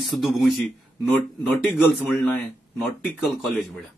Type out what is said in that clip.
सुद्दां भोंवशी नॉटिकल्स म्हणलें, nautical college म्हळ्यार.